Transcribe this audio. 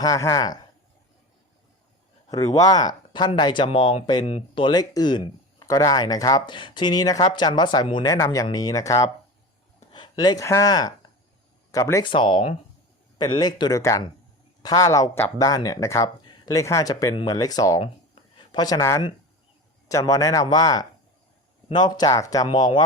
55 หรือว่าท่านใดจะมองเป็นตัวเลขอื่นก็ได้นะครับ ทีนี้นะครับจันวัดสายมูแนะนำอย่างนี้นะครับ เลข 5 กับเลข 2 เป็นเลขตัวเดียวกัน ถ้าเรากลับด้านเนี่ยนะครับ เลข 5 จะเป็นเหมือนเลข 2 เพราะฉะนั้น จันบอลแนะนำว่า นอกจากจะมองว่า